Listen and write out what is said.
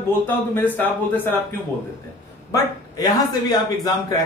बोलता हूं तो मेरे स्टाफ बोलते हैं सर आप क्यों बोल देते हैं, बट यहां से भी आप एग्जाम क्रैक।